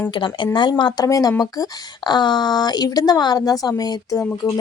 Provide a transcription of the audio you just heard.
എന്നാൽ മാത്രമേ നമുക്ക് ഇവിടുന്ന് മാറുന്ന സമയത്ത് നമുക്ക്.